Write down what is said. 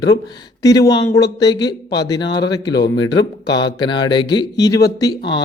തിരുവാങ്കുളത്തേക്ക് 16.5 കിലോമീറ്ററും കാക്കനാടേക്ക് 26